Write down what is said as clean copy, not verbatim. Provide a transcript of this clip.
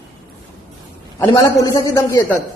आणि मला पोलिसाची धमकी येतात.